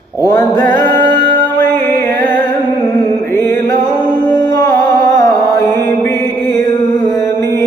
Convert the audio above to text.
وداعيا إلى الله بإذنه.